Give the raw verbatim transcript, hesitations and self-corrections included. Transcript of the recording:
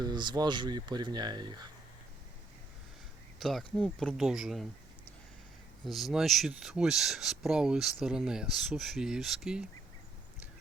Зважу і порівняю їх. Так, ну продовжуємо. Значить, ось з правої сторони Софіївський.